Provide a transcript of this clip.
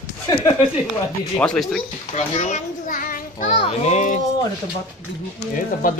Awas listrik. Yang jualan. Oh, ini Oh, ada tempat duduknya. Ini tempat.